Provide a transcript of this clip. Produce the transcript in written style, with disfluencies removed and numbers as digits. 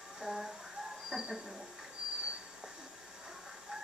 Так.